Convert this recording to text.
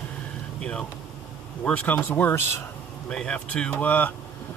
You know, worst comes to worst, may have to